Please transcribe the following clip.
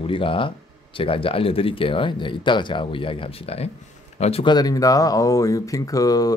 제가 이제 알려드릴게요. 이제 이따가 제가 하고 이야기합시다. 축하드립니다. 어우, 이 핑크.